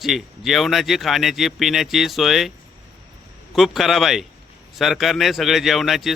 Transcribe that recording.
जेवणाची, खाण्याची, पिण्याची सोय खूप खराब आहे. सरकारने सगळे जेवणाची.